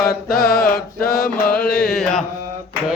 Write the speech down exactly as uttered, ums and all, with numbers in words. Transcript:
પ્રત્યક્ષ મળ્યા.